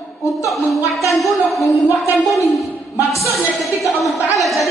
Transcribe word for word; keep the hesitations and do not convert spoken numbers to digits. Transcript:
Untuk menguatkan gunung, menguatkan bumi. Maksudnya ketika Allah Ta'ala jadi